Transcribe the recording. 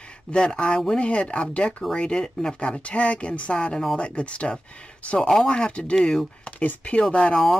that I went ahead, I've decorated, and I've got a tag inside and all that good stuff. So all I have to do is peel that off.